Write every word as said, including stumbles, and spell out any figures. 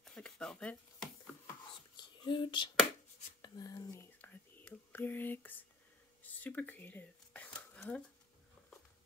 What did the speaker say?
Like velvet. Super cute. And then these are the lyrics. Super creative. I love that.